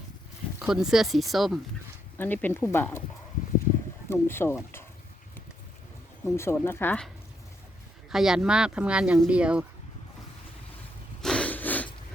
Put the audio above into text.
คนเสื้อสีส้ม อันนี้เป็นผู้บ่าว หนุ่มโสด หนุ่มโสดนะคะ ขยันมากทำงานอย่างเดียว